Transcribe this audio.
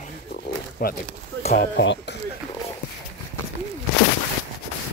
We're at the car park.